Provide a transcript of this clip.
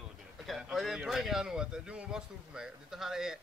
Ok, Øyvind, poenget er nå at du må bare stole på meg. Dette her er